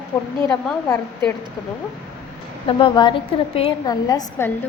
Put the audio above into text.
பொன்னிறமாக வறுத்து எடுத்துக்கணும். நம்ம வறுக்கிறப்பயே நல்லா ஸ்மெல்லு.